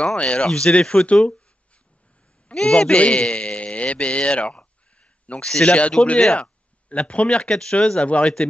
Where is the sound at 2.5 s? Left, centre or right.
Centre.